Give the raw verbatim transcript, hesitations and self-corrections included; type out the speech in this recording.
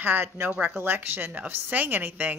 Had no recollection of saying anything.